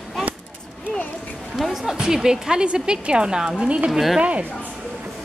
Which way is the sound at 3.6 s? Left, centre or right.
Right.